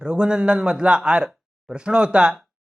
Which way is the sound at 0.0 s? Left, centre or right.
Centre.